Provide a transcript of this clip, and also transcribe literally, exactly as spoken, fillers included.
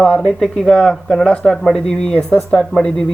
ಆರನೇತಕ್ಕೀಗ Kannada start ಮಾಡಿದ್ದೀವಿ, S S start ಮಾಡಿದ್ದೀವಿ.